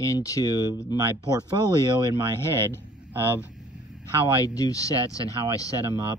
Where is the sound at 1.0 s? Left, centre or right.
Centre.